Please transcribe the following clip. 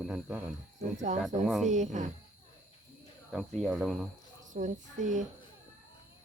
นั่นตัวกัน 02 04ค่ะ 24เอาแล้วเนาะ 04